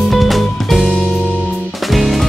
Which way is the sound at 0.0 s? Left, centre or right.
Centre.